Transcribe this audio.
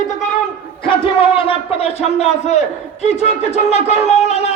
করুন। খাঁটি মাওলানা আপনাদের সামনে আছে, কিছু কিছু নকল মাওলানা।